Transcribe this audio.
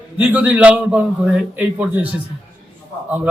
দীর্ঘদিন লালন পালন করে এই পর্যায়ে এসেছি আমরা।